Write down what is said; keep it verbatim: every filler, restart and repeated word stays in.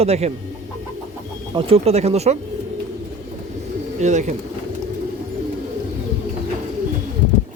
দেখেন আর চোখটা দেখেন দর্শক, এই যে দেখেন।